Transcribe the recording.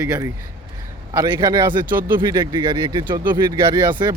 গাড়ি। আর এখানে আছে 14 ফিট একটি গাড়ি, একটি 14 ফিট গাড়ি আছে।